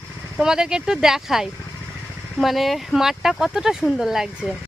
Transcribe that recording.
তোমাদেরকে একটু দেখাই, মানে মাঠটা কতটা সুন্দর লাগছে।